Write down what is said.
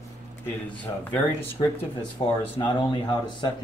It is very descriptive as far as not only how to set